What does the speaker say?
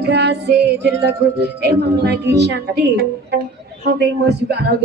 Kasih. Jadi lagu Emang Lagi Cantik. How famous juga lagu.